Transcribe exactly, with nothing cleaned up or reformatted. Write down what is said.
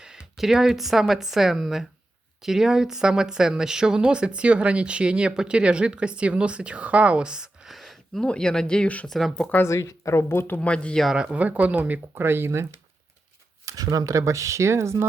Теряють саме ценне. Теряють саме ценне, що вносить ці ограничення, потеря жидкості вносить хаос. Ну, я надію, що це нам показують роботу Мадьяра в економіку країни. Що нам треба ще знати?